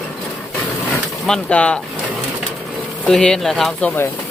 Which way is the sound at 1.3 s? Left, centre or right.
Centre.